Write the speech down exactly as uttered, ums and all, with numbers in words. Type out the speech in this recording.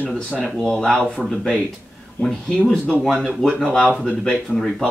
Of the Senate will allow for debate when he was the one that wouldn't allow for the debate from the Republicans.